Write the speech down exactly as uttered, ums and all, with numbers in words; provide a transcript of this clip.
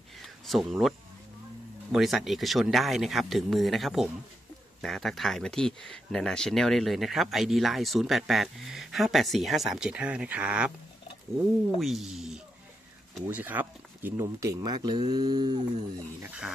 ส่งรถ บริษัทเอกชนได้นะครับ ถึงมือนะครับผม นะทักทายมาที่นานาชแนลได้เลยนะครับ ไอ ดี ไลน์ ศูนย์ แปด แปด ห้า แปด สี่ ห้า สาม เจ็ด ห้า นะครับอุ้ย ดูสิครับ กินนมเก่งมากเลยนะครับ